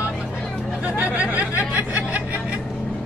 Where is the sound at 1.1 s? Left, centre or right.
Right.